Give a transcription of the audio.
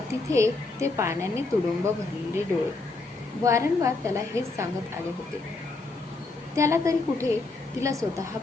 तिथे ते पाण्याने तुडुंब भरलेले डोळे वारंवार त्याला हेच सांगत आले होते. त्याला तरी कुठे तिला स्वतः.